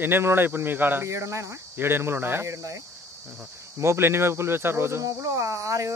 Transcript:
ఎన్ని ఎనుములు ఉన్నాయి ఇప్పుడు మీ కాడ? 7 ఉన్నాయా? 7 ఎనుములు ఉన్నాయా? 7 ఉన్నాయి. మోపులు ఎన్ని మోపులు వేస్తారు రోజు? మోపులు 6.